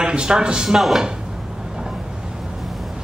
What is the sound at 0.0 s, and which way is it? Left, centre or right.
Speech, right.